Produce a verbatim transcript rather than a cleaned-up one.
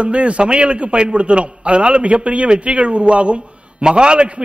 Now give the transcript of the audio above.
வந்து சமையலுக்கு பயன்படுத்தணும். அதனால மிகப்பெரிய வெற்றிகள் உருவாகும். மகாலட்சுமி.